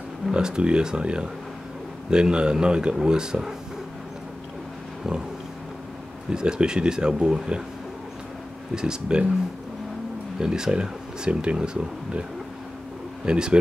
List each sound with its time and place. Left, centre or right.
0.3 s speech: centre
6.3 s speech: centre
8.7 s speech: centre
10.4 s speech: centre
13.2 s speech: centre